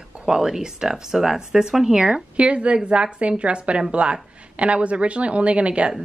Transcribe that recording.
Quality stuff. So that's this one here. Here's the exact same dress but in black. And I was originally only gonna get